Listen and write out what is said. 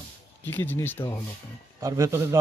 কি কি জিনিস দেওয়া হলো আপনাকে? তার ভেতরে।